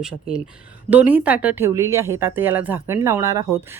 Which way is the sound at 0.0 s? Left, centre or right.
Centre.